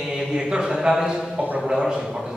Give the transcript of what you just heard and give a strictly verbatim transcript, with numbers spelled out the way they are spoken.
Directores generales o procuradores o informes.